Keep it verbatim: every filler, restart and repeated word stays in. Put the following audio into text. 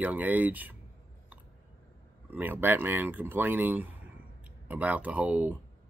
Young age. You know, Batman complaining about the whole